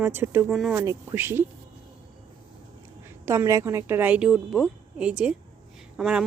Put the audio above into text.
আমার ছোট্ট বোনও অনেক খুশি। তো আমরা এখন একটা রাইডে উঠবো। এই যে আমার।